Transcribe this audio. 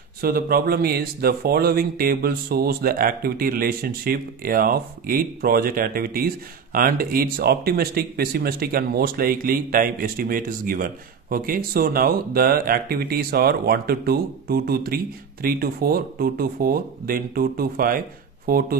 So the problem is the following table shows the activity relationship of 8 project activities and its optimistic, pessimistic and most likely time estimate is given. Okay, so now the activities are 1 to 2, 2 to 3, 3 to 4, 2 to 4, then 2 to 5, 4 to